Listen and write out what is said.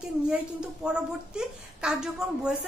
নিয়েই কিন্তু পরবর্তী কার্যক্রম বোয়েসেল।